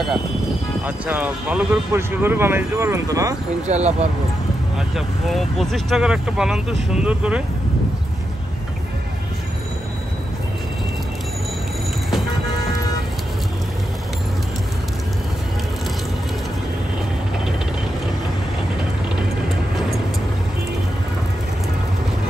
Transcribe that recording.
টাকা। আচ্ছা, ভালো করে পরিষ্কার করে বানিয়ে দিতে পারবেন তো না? ইনশাআল্লাহ পারবো। আচ্ছা, 25 টাকার একটা বানান তো সুন্দর করে।